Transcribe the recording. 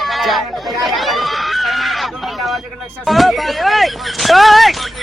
2 मिनिटं आवाजाकडे लक्ष.